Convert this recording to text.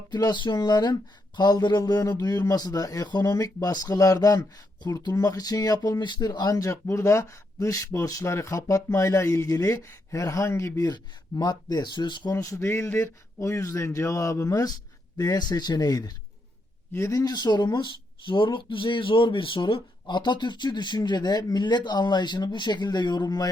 Kapitülasyonların kaldırıldığını duyurması da ekonomik baskılardan kurtulmak için yapılmıştır. Ancak burada dış borçları kapatmayla ilgili herhangi bir madde söz konusu değildir. O yüzden cevabımız D seçeneğidir. Yedinci sorumuz zorluk düzeyi zor bir soru. Atatürkçü düşüncede millet anlayışını bu şekilde yorumlayan